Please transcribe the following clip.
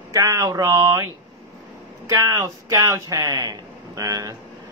999 แชร์นะ